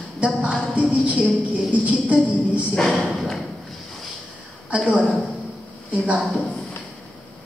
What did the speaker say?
Da parte di cerchie di cittadini si. Allora, e vado.